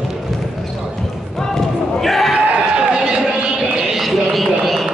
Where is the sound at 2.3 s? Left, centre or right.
Right.